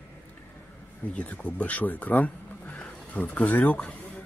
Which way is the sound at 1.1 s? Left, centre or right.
Left.